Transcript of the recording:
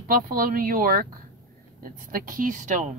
Buffalo, New York. It's the Keystone.